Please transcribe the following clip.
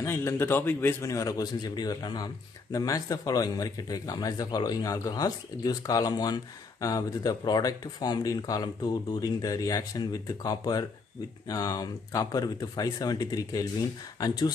இல்லை இந்த topic base பண்ணி வர கொஸ்டின்ஸ் எப்படி வரலாம்னா, இந்த match the following மாதிரி கேட்டு வைக்கலாம். Match the following alcohols gives column 1 with the product formed in column 2 during the reaction with copper with 573 Kelvin and choose.